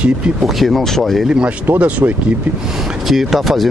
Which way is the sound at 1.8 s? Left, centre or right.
Right.